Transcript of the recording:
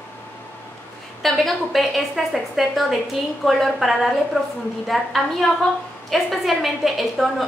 También ocupé este sexteto de Kleancolor para darle profundidad a mi ojo, especialmente el tono